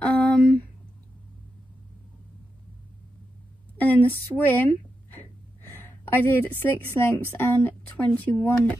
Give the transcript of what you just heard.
And then the swim, I did 6 lengths and 21